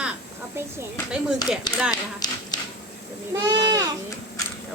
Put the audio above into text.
าก ขอไปเขียน ใช้มือแกะไม่ได้นะคะจะมีรูมาแบบนี้